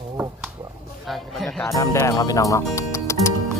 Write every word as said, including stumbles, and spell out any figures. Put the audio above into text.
บรรยากาศน้ำแดงมาพี่น้องเนาะ.